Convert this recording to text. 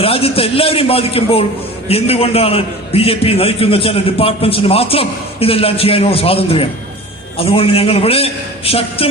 രാജ്യത്തെ എല്ലാവരെയും ബാധിക്കുമ്പോൾ എന്തുകൊണ്ടാണ് ബിജെപി നയിക്കുന്ന ചില ഡിപ്പാർട്ട്മെന്റ്സിന് മാത്രം ഇതെല്ലാം ചെയ്യാനുള്ള സ്വാതന്ത്ര്യം? അതുകൊണ്ട് ഞങ്ങൾ ഇവിടെ ശക്തമായ.